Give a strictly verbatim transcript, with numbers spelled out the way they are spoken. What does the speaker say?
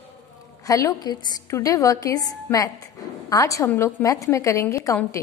Hello kids, today work is math. आज हम लोग मैथ में करेंगे काउंटिंग।